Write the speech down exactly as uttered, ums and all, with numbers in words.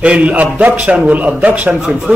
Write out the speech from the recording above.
ال abduction وال adduction في ال foot.